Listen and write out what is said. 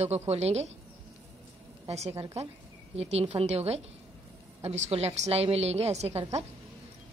को खोलेंगे ऐसे कर कर, ये 3 फंदे हो गए। अब इसको लेफ्ट सिलाई में लेंगे ऐसे कर कर।